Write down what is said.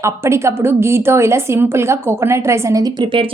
అప్పటికప్పుడు గీతో ఇలా సింపుల్గా కోకోనట్ రైస్ అనేది ప్రిపేర్.